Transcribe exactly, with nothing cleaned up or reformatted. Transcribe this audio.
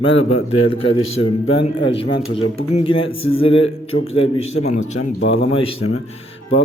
Merhaba değerli kardeşlerim, ben Ercüment Hoca. Bugün yine sizlere çok güzel bir işlem anlatacağım. Bağlama işlemi.